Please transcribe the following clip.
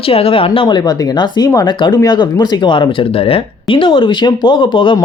தொடர்ச்சியாகவே அண்ணாமலை பார்த்தீங்கன்னா சீமானை கடுமையாக விமர்சிக்க ஆரம்பிச்சிருந்தாரு. இந்த ஒரு விஷயம் போக போக.